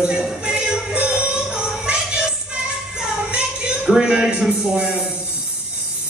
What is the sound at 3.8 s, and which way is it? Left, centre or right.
A man's voice, centre.